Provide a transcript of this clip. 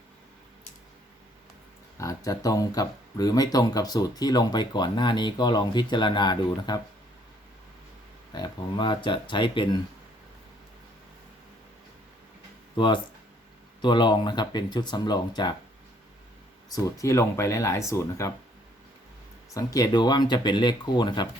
อาจจะตรงกับหรือไม่ตรงกับสูตรที่ลงไปก่อนหน้านี้ก็ลองพิจารณาดูนะครับ แต่ผมว่าจะใช้เป็น ตัวรองนะครับ เป็นชุดสำรองจาก สูตรที่ลงไปหลาย ๆ สูตรนะครับ สังเกตดูว่ามันจะเป็นเลขคู่นะครับ